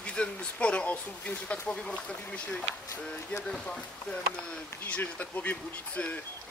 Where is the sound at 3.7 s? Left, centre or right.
Centre.